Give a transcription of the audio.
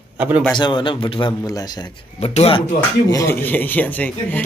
आफ्नो भाषामा भन भुटुवा मुला साग। भुटुवा। यहाँ चाहिँ।